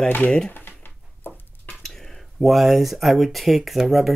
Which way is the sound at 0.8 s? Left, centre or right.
Left.